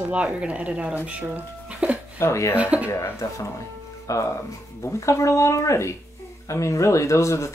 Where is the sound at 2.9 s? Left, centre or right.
Left.